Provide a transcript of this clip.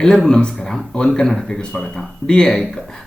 ಎಲ್ಲರಿಗೂ ನಮಸ್ಕಾರ. ಒನ್ ಕನ್ನಡಕ್ಕೆ ಸ್ವಾಗತ. DA hike.